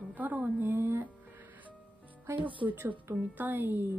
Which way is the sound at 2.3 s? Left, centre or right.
Right.